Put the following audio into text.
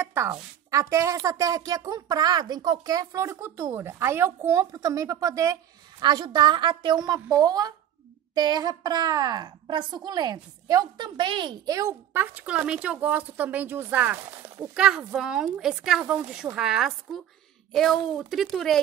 Tal. A terra, essa terra aqui é comprada em qualquer floricultura. Aí eu compro também para poder ajudar a ter uma boa terra para suculentas. Eu particularmente, eu gosto também de usar o carvão, esse carvão de churrasco. Eu triturei.